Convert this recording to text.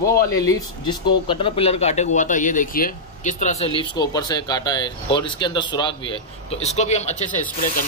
वो वाले लीव्स जिसको कटर पिलर का अटैक हुआ था, ये देखिए किस तरह से लीव्स को ऊपर से काटा है और इसके अंदर सुराख भी है, तो इसको भी हम अच्छे से स्प्रे करने।